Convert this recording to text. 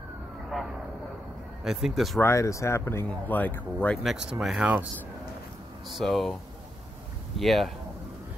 I think this riot is happening like right next to my house. So, yeah.